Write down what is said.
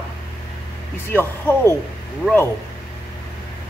You see a whole row.